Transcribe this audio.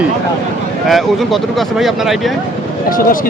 ওজন কতটুকু আছে ভাই আপনার আইডিয়ায়? 110।